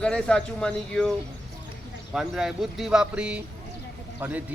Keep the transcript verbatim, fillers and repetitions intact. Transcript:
મગરે સાચું માની ગયો. વાંદરાએ બુદ્ધિ વાપરી અને.